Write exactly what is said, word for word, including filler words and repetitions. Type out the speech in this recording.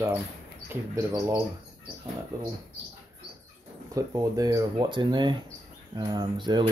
Um, keep a bit of a log on that little clipboard there of what's in there. Um, the early